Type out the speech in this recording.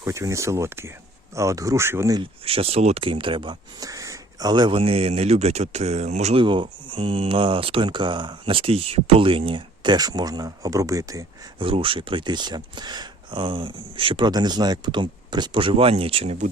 Хоч вони солодкі. А от груші, вони ще солодкі їм треба. Але вони не люблять, от, можливо, настоянка, настій полині теж можна обробити груші, пройтися. Щоправда, не знаю, як потім при споживанні, чи не буде.